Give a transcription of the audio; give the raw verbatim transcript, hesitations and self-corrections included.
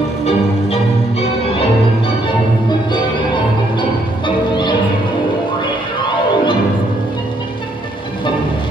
(no speech)